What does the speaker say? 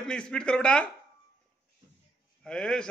अपनी स्पीड करो बेटा। अरे।